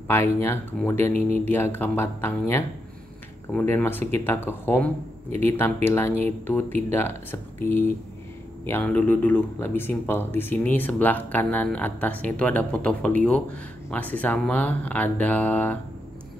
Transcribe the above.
Pi-nya. Kemudian ini dia gambar tangnya. Kemudian masuk kita ke home. Jadi tampilannya itu tidak seperti yang dulu-dulu, lebih simpel. Di sini sebelah kanan atasnya itu ada portofolio, masih sama, ada.